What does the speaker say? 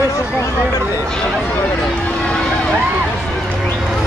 Valverde.